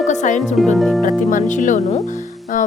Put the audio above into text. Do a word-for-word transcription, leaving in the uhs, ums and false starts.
ఒక సైన్స్ ఉంటుంది ప్రతి మనిషిలోనూ.